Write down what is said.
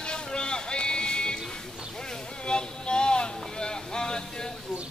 الرحيم. قل هو الله أحد.